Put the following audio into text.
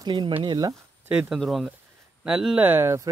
Clean பண்ணி எல்லாம் செய்து தந்துடுவாங்க. நல்ல.